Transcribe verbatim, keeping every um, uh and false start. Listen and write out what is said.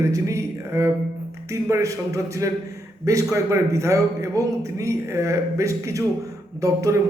যিনি তিনবারের সাংসদ ছিলেন, বেশ কয়েকবারের বিধায়ক এবং তিনি বেশ কিছু দপ্তরের।